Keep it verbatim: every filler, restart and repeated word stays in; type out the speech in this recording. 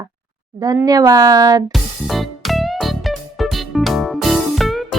धन्यवाद.